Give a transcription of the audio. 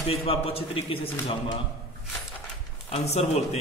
Page पर आपको अच्छे तरीके से समझाऊंगा। आंसर बोलते हैं।